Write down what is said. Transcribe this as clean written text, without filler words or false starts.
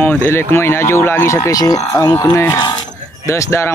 એટલે એક મહિના જેવું લાગી શકે છે, અમુકને 10 દાડા.